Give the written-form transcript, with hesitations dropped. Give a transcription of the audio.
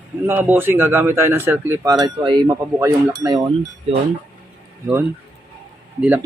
Yung mga bossing, gagamit tayo ng circlip para ito ay mapabuka yung lock na yon. Yon. Yon. Hindi lang.